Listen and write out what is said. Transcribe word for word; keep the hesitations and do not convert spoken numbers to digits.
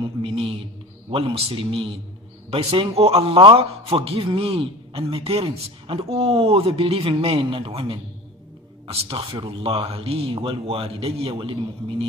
Mu'mineen wal Muslimin, by saying, "Oh Allah, forgive me and my parents and all the believing men and women." Astaghfirullah li wal walidayya walil mu'minin.